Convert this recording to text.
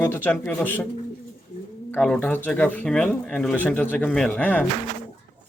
কত চান প্রিয় দর্শক? কালোটা হচ্ছে গা ফিমেল, অ্যান্ডোলেশনটা হচ্ছে গা মেল। হ্যাঁ।